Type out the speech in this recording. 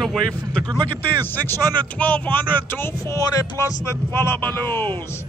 Away from the, look at this, 600, 1200, 240 plus the hullabaloos.